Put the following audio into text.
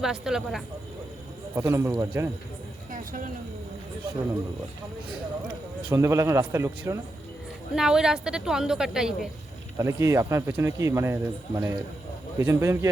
বাঁশতলাপাড়া। কত নম্বর ওয়ার্ড জানেন? 16 নম্বর ওয়ার্ড। সন্ধ্যেবেলা এখন রাস্তায় লোক ছিল না? না, ওই রাস্তাটা একটু অন্ধকার টাইপের। তাহলে কি আপনার পেছনে কি মানে মানে পেছন পেছন কি?